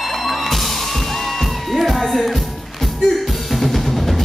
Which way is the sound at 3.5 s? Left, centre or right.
Centre.